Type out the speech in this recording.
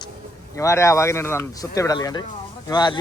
ಇವಾರೇ ಅವಾಗ ನಾನು ಸುತ್ತೇ ಬಿಡಲ್ಲ ಏನ್ರಿ ಇವ ಅಲ್ಲಿ.